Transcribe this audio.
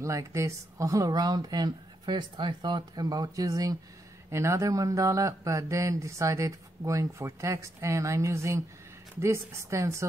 Like this all around. And first I thought about using another mandala, but then decided going for text, and I'm using this stencil.